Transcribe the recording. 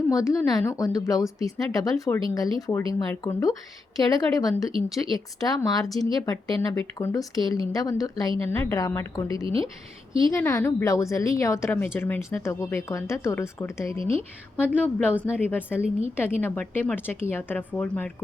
ಮೊದಲು ನಾನು ಒಂದು ಬ್ಲೌಸ್ ಪೀಸ್ನ ಡಬಲ್ ಫೋಲ್ಡಿಂಗಲ್ಲಿ ಫೋಲ್ಡಿಂಗ್ ಮಾಡಿಕೊಂಡು ಕೆಳಗಡೆ 1 ಇಂಚು ಎಕ್ಸ್ಟ್ರಾ ಮಾರ್ಜಿನ್ಗೆ ಬಟ್ಟೆಯನ್ನು ಬಿಟ್ಕೊಂಡು ಸ್ಕೇಲ್ನಿಂದ ಒಂದು ಲೈನನ್ನು ಡ್ರಾ ಮಾಡ್ಕೊಂಡಿದ್ದೀನಿ. ಈಗ ನಾನು ಬ್ಲೌಸಲ್ಲಿ ಯಾವ ಥರ ಮೆಜರ್ಮೆಂಟ್ಸ್ನ ತಗೋಬೇಕು ಅಂತ ತೋರಿಸ್ಕೊಡ್ತಾ ಇದ್ದೀನಿ. ಮೊದಲು ಬ್ಲೌಸ್ನ ರಿವರ್ಸಲ್ಲಿ ನೀಟಾಗಿ ನಾವು ಬಟ್ಟೆ ಮಡ್ಚೋಕ್ಕೆ ಯಾವ ಥರ ಫೋಲ್ಡ್ ಮಾಡ್ಕೊಂಡು.